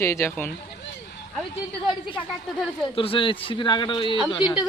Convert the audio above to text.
এই যে এখন। আমি তিনটে ধরেছি, কাকা একটা ধরেছে। তোর সেই ছিপির আগাটা আমি তিনটে।